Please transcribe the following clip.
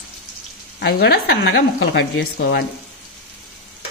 అవి కూడా సన్నగా ముక్కలు కట్ చేసుకోవాలి.